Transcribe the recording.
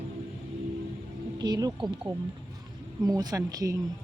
เมื่อกี้ลูกกลมๆ มูซันคิง